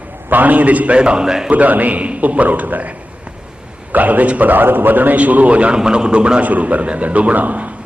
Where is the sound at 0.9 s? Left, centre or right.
Right.